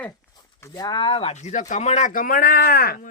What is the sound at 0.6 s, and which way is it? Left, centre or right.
Speech, left.